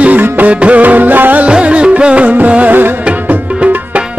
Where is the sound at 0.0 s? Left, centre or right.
Right.